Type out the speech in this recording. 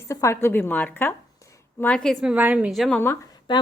Farklı bir marka. Marka ismi vermeyeceğim ama ben